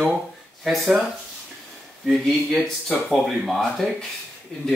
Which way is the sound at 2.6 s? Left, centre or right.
Centre.